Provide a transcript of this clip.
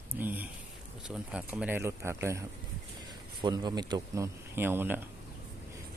นี่สวนผักก็ไม่ได้รดผักเลยครับ ฝนก็ไม่ตกนู่นเหี่ยวหมดแล้ว